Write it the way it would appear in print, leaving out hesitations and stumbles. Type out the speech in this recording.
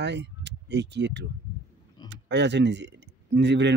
Ai, hii kitu. Wacha tu ni vile.